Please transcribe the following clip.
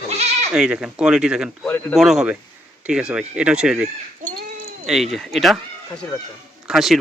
এই দেখেন কোয়ালিটি দেখেন, বড় হবে। ঠিক আছে ভাই, এটাও ছেড়ে দিই। এই যে এটা খাসির বাচ্চা। খাসির।